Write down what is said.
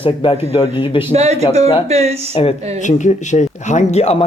Belki dördüncü, beşinci Belki kitapta. 4-5. Evet, çünkü şey hangi amaç